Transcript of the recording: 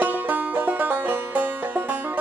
(no speech)